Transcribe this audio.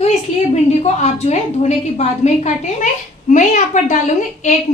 तो इसलिए भिंडी को आप जो है धोने के बाद में ही काटें। मैं यहाँ पर डालूंगी 1